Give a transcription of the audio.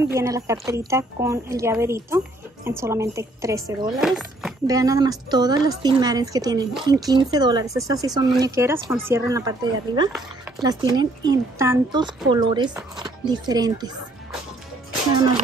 Viene la carterita con el llaverito en solamente 13 dólares. Vean nada más todas las Steve Maddens que tienen en 15 dólares. Estas sí son muñequeras con cierre en la parte de arriba. Las tienen en tantos colores diferentes. Nada más.